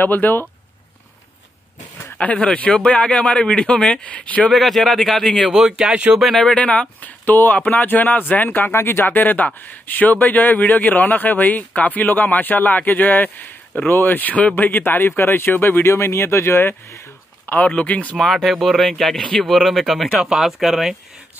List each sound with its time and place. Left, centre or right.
0.0 s speech: left
2.1 s speech: left
4.5 s speech: centre
5.5 s speech: centre
6.4 s speech: left
8.7 s speech: left
15.8 s speech: left
17.5 s speech: left
18.1 s speech: centre